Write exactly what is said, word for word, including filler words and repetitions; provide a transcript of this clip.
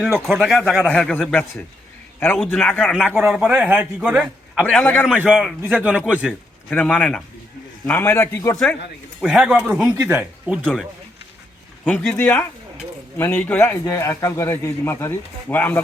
তিন লক্ষ টাকা জায়গাটা হ্যার কাছে বেচছে। এরা উজ্জ্বল না কর- না করার পরে হ্যাঁ কি করে, আবার এলাকার মানুষ দুই চারজনে কইছে, সেটা মানে না। না মাইরা কি করছে, ওই হ্যাঁ আবার হুমকি দেয় উজ্জ্বলে, হুমকি দিয়া মানে এই করে এই যে কাল করে এই মাথারি আমরা।